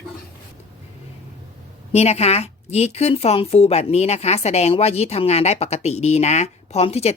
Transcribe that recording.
นี่นะคะ ยีสต์ขึ้นฟองฟูแบบนี้นะคะ แสดงว่ายีสต์ทำงานได้ปกติดีนะ พร้อมที่จะ